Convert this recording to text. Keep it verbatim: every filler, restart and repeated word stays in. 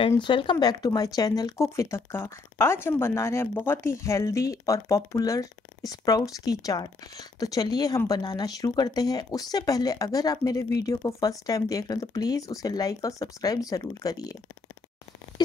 Friends, welcome back to my channel Cook with Akka. आज हम बना रहे हैं बहुत ही हेल्दी और पॉपुलर स्प्राउट्स की चाट। तो चलिए हम बनाना शुरू करते हैं। उससे पहले अगर आप मेरे वीडियो को फर्स्ट टाइम देख रहे हैं तो प्लीज़ उसे लाइक और सब्सक्राइब ज़रूर करिए।